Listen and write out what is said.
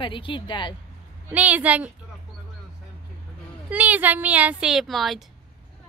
Pedig hidd el. Nézd meg! Nézd meg, milyen szép majd!